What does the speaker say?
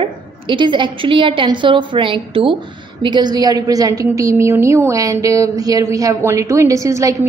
It is actually a tensor of rank 2 because we are representing T mu nu, and here we have only two indices like mu.